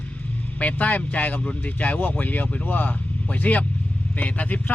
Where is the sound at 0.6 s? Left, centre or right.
Left.